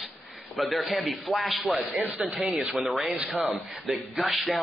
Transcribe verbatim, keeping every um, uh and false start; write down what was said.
But there can be flash floods, instantaneous when the rains come, that gush down.